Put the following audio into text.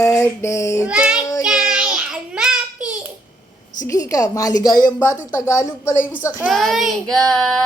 Birthday to you. Mati. Sige ka, maligayang bati. Tagalog pala yung sa Maligayang.